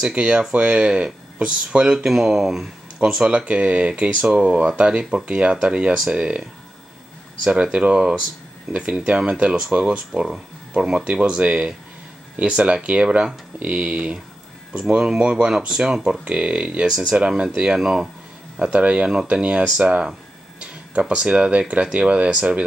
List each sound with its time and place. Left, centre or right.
0.1 s speech: centre
3.0 s speech: centre
7.4 s speech: centre
13.9 s speech: centre
16.8 s speech: centre
17.7 s speech: centre
18.7 s speech: right